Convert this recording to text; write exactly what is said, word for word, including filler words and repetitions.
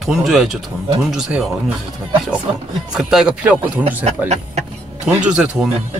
돈 줘야죠, 돈. 돈 주세요. 음료수 같은 거 필요 없고. 그따위가 필요 없고 돈 주세요, 빨리. 돈 주세요, 돈.